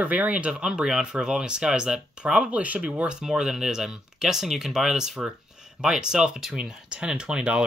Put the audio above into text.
Variant of Umbreon for Evolving Skies that probably should be worth more than it is. I'm guessing you can buy this for by itself between $10 and $20.